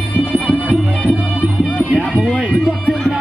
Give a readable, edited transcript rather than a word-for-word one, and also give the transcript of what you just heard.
ញ៉ាមួយទាត់ជើងក្រោ។